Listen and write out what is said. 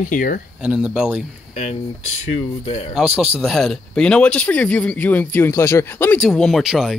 Here. And in the belly. And two there. I was close to the head. But you know what? Just for your viewing pleasure, let me do one more try.